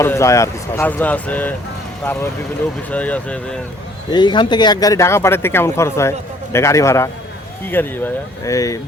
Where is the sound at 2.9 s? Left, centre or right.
Centre.